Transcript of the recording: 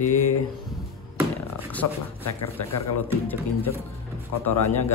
Ya, keset lah, ceker-ceker kalau diinjek-injek kotorannya.